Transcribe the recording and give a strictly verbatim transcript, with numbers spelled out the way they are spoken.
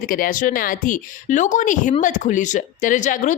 કર્યા છે અને આથી લોકોની હિંમત ખુલી છે. ત્યારે જાગૃત.